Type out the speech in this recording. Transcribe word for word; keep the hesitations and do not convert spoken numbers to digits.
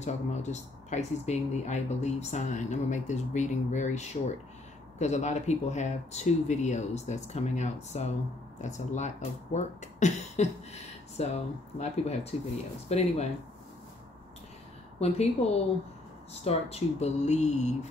Talking about just Pisces being the I believe sign. I'm gonna make this reading very short because a lot of people have two videos that's coming out, so that's a lot of work. So a lot of people have two videos. But anyway, when people start to believe